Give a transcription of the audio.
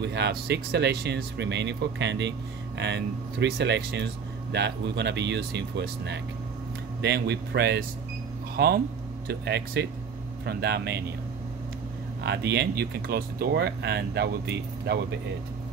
We have 6 selections remaining for candy and 3 selections that we're going to be using for a snack. Then we press home to exit from that menu. At the end, you can close the door and that will be it.